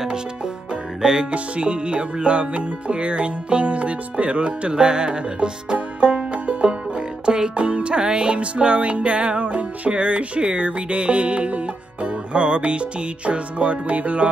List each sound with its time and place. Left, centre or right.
1.3 s music: right
5.9 s music: right
7.2 s music: right
7.5 s music: right